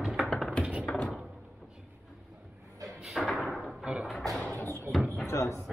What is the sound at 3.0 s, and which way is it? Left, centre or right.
Slam, centre.